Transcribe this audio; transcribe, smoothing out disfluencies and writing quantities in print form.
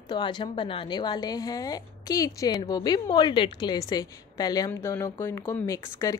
तो आज हम बनाने वाले हैं की चेन, वो भी मोल्डेड क्ले से। पहले हम दोनों को इनको मिक्स कर।